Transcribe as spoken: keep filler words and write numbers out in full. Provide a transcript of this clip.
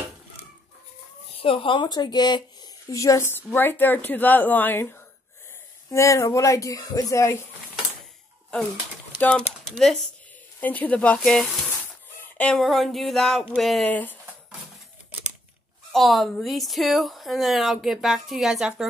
So how much I get is just right there to that line. And then what I do is I um, dump this into the bucket, and we're going to do that with um, these two, and then I'll get back to you guys after.